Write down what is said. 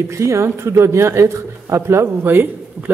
Les plis, hein, tout doit bien être à plat, vous voyez. Donc là,